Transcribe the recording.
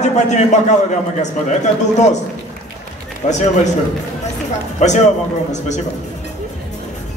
Поднимем бокалы, дамы и господа. Это был тост. Спасибо большое. Спасибо. Спасибо вам огромное, спасибо.